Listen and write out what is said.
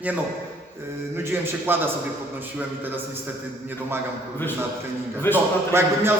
Nie no, nudziłem się, quada sobie podnosiłem i teraz niestety nie domagam, kurde, Wyszło. na treningach. No, Wyszło na bo jakbym miał